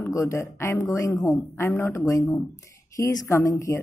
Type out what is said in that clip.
Go there. I am going home. I am not going home. He is coming here.